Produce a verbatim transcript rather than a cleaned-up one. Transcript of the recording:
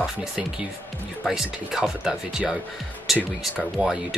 And you think you've you've basically covered that video two weeks ago, why are you